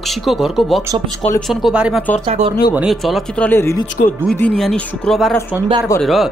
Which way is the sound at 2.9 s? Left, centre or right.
Centre.